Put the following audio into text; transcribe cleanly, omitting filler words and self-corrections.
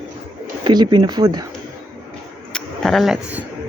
Filipino food. Tara, let's.